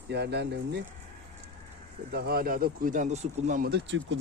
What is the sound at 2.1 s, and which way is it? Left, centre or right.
Speech, right.